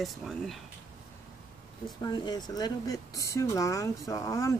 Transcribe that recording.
This one is a little bit too long, so all I'm